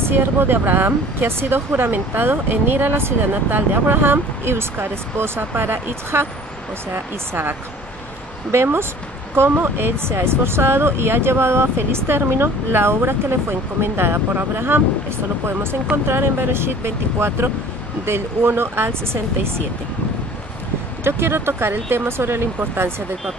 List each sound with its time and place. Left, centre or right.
0.1 s speech: right
3.0 s speech: right
3.4 s speech: right
5.6 s speech: right
6.9 s speech: right
8.5 s speech: right
21.0 s speech: right